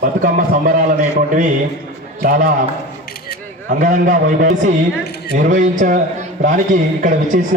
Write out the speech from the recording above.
బతుకమ్మ సంబరాలు అనేటువంటివి చాలా అంగరంగ వైభవించి నిర్వహించడానికి ఇక్కడ విచ్చేసిన.